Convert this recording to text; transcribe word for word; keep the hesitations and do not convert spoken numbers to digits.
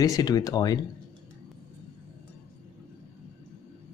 Grease it with oil.